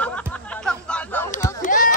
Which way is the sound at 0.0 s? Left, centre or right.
Centre.